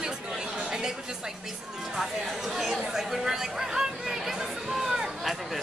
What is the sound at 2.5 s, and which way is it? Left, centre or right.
Chatter, centre.